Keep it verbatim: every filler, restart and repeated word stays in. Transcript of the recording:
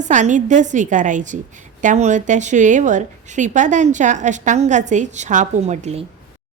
सानिध्य स्वीकारायची. त्यामुळं त्या शिळेवर श्रीपादांच्या अष्टांगाचे छाप उमटले.